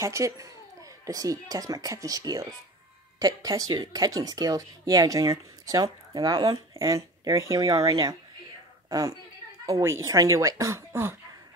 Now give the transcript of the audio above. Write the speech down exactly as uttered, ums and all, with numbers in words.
Catch it to see, test my catching skills. T test your catching skills. Yeah, Junior. So, I got one, and there, here we are right now. Um, oh wait, it's trying to get away. Oh, oh.